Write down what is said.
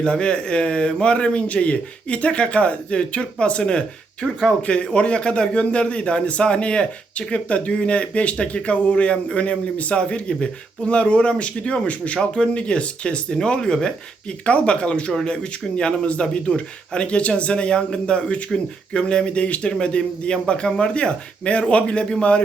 Ve Muharrem İnce'yi İTKK, Türk basını, Türk halkı oraya kadar gönderdiydi. Hani sahneye çıkıp da düğüne 5 dakika uğrayan önemli misafir gibi. Bunlar uğramış gidiyormuşmuş. Halk önünü kesti. Ne oluyor be? Bir kal bakalım şöyle 3 gün yanımızda bir dur. Hani geçen sene yangında 3 gün gömleğimi değiştirmedim diyen bakan vardı ya. Meğer o bile bir marifet.